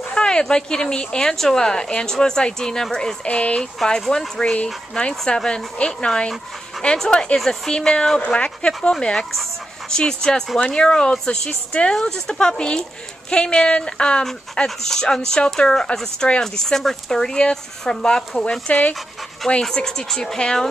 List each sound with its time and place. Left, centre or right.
0.1 s speech: centre
3.3 s speech: left
7.3 s speech: centre
7.7 s speech: centre
9.3 s dog: centre
9.9 s speech: centre
16.6 s speech: centre; by 18.9 s left
19.6 s speech: centre